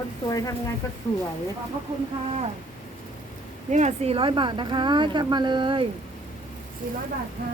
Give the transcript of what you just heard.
คนสวยทำไงก็สวย ขอบพระคุณค่ะ นี่ค่ะ400 บาทนะคะแคปมาเลย400 บาทค่ะ